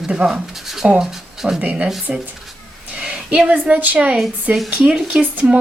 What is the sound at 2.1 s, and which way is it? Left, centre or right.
Speech, right.